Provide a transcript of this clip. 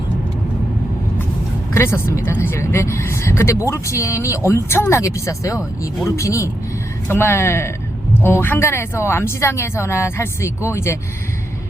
그랬었습니다, 사실. 근데 그때 모르핀이 엄청나게 비쌌어요. 이 모르핀이 정말 한간에서 암시장에서나 살 수 있고 이제.